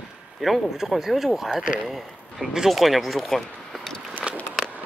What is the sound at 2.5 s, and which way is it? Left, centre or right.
Speech, centre.